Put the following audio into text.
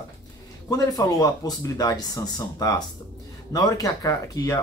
Quando ele falou a possibilidade de sanção tácita, na hora que